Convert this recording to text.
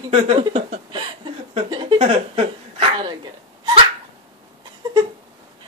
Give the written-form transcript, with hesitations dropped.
I don't get it.